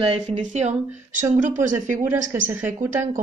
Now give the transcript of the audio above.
La definición son grupos de figuras que se ejecutan.